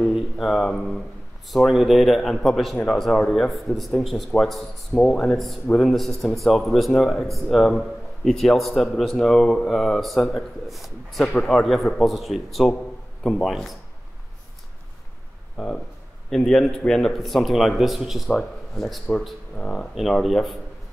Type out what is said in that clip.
Storing the data and publishing it as RDF, the distinction is quite small, and it's within the system itself. There is no ETL step, there is no separate RDF repository. It's all combined. In the end, we end up with something like this, which is like an export in RDF.